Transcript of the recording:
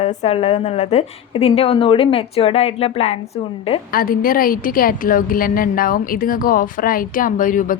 ഉള്ളതെന്നുള്ളത്. ഇതിന്റെ ഒന്നുകൂടി മെച്ചുവേർഡ് ആയിട്ടുള്ള പ്ലാന്റ്സും ഉണ്ട്. അതിന്റെ റേറ്റ് കാറ്റലോഗിൽ തന്നെ ഉണ്ടാവും. ഇത് നിങ്ങൾക്ക് ഓഫറായിട്ട് 50 രൂപ.